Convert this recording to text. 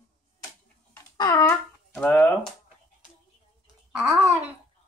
Hello? Hi.